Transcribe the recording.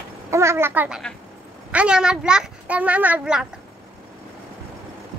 তোমার ব্লগ করবে না, আমি আমার ব্লগ, তোর মামার ব্লগ।